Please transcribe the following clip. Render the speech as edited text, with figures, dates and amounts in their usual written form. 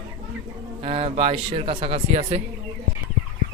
22-এর কাছাকাছি আছে।